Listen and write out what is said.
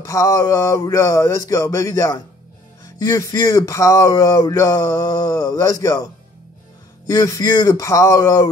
Power of love. Let's go. Break it down. You feel the power of love. Let's go. You feel the power of